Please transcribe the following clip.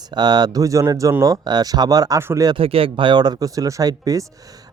দুইজনের জন্য। সাভার আশুলিয়া থেকে এক ভাই অর্ডার করছিল 60 পিস।